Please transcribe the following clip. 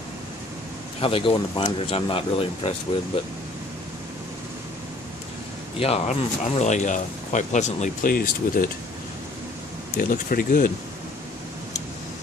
How they go in the binders, I'm not really impressed with, but yeah, I'm really quite pleasantly pleased with it. It looks pretty good.